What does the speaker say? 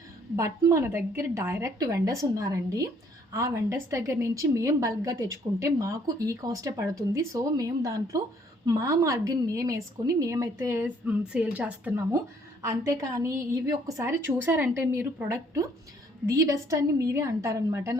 But మన దగ్గర direct vendors ఉన్నారండి. ఆ వెండర్స్ దగ్గర నుంచి మేము బల్క్గా తెచ్చుకుంటే మాకు ఈ కాస్టే పడుతుంది. సో మేము దాంట్లో మా మార్జిన్ మేము వేసుకుని మేమైతే సేల్ చేస్తున్నాము. అంతేకాని ఇవి ఒక్కసారి చూసారంటే మీరు product the best అని మీరే అంటారనమాట.